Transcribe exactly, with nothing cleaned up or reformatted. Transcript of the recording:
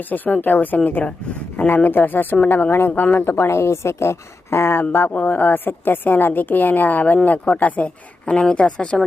વિશે શું કહેવું છે મિત્રો? અને મિત્રો, સોશિયલ મીડિયામાં ઘણી કોમેન્ટો પણ એવી છે કે બાપુ સત્ય છે, એના દીકરી અને આ બંને ખોટા છે. અને મિત્રો, સોશિયલ.